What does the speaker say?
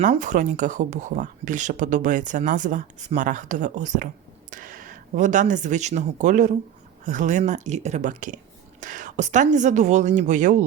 Нам в хроніках Обухова більше подобається назва Смарагдове озеро. Вода незвичного кольору, глина і рибаки. Останні задоволені, бо є.